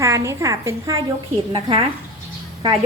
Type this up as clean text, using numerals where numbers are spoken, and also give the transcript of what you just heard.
คานี้ค่ะ เป็นผ้ายกขิดนะคะ ค่ะ